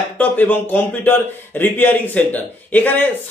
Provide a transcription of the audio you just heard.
Laptop এবং computer repairing centre. এখানে।